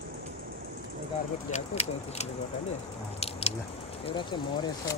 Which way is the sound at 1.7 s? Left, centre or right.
Centre.